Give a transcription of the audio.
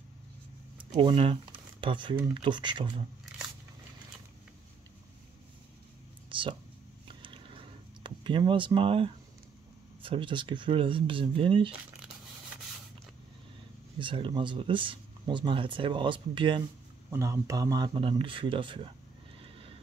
Ohne Parfüm, Duftstoffe. So. Jetzt probieren wir es mal. Jetzt habe ich das Gefühl, das ist ein bisschen wenig. Wie es halt immer so ist, muss man halt selber ausprobieren und nach ein paar Mal hat man dann ein Gefühl dafür.